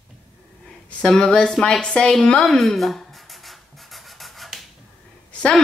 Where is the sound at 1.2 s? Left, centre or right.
Centre.